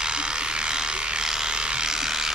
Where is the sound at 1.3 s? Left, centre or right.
Right.